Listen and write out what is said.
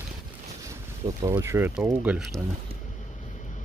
Это вот что, это уголь, что ли?